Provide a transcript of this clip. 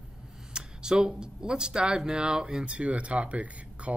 So let's dive now into a topic called